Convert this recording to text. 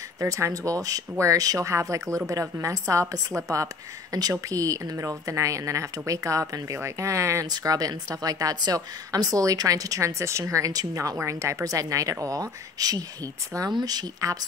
There are times where she'll have like a little bit of mess up, a slip up, and she'll pee in the middle of the night, and then I have to wake up and be like, and scrub it and stuff like that. So I'm slowly trying to transition her into not wearing diapers at night at all. She hates them. She absolutely